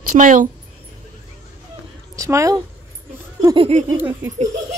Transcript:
Smile. Smile.